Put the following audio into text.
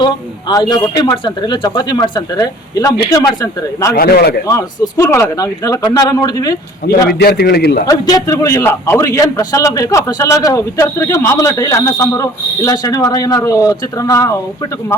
ಇಲ್ಲ ರೊಟ್ಟಿ ಮಾಡ್ಸಂತಾರೆ, ಇಲ್ಲ ಚಪಾತಿ ಮಾಡ್ಸಂತಾರೆ, ಇಲ್ಲ ಮುದ್ದೆ ಮಾಡ್ಸಂತಾರೆ. ನಾವು ಶಾಲೆ ಒಳಗೆ? ಸ್ಕೂಲ್ ಒಳಗೆ ನಾವ್ ಇದನ್ನೆಲ್ಲ ಕಣ್ಣಾರ ನೋಡಿದ್ವಿ. ಅಂದ್ರೆ ವಿದ್ಯಾರ್ಥಿಗಳಿಗಿಲ್ಲ? ವಿದ್ಯಾರ್ಥಿಗಳು ಇಲ್ಲ. ಅವ್ರಿಗೆ ಏನ್ ಸ್ಪೆಷಲ್ ಬೇಕು ಆ ಸ್ಪೆಷಲ್ ಆಗ ವಿದ್ಯಾರ್ಥಿಗಳಿಗೆ ಮಾಮೂಲಿ ಡೈಲಿ ಅನ್ನ ಸಾಂಬಾರು, ಇಲ್ಲ ಶನಿವಾರ ಏನಾದ್ರು ಚಿತ್ರಾನ್ನ, ಉಪ್ಪಿಟ್ಟು.